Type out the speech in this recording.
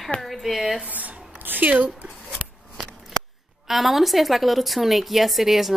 Her this cute, I want to say it's like a little tunic. Yes, it is.